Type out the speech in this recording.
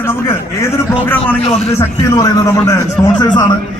നമുക്ക് ഏതൊരു പ്രോഗ്രാം ആണെങ്കിലും അതിന്റെ ശക്തി എന്ന് പറയുന്നത് നമ്മുടെ സ്പോൺസേഴ്സ് ആണ്.